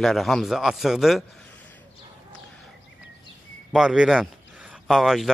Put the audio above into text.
Hamısı açıqdır. Bar verən ağaclar.